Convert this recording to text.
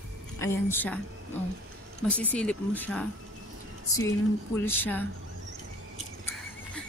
Ayan siya. Oh. Masisilip mo siya. Swimming pool siya.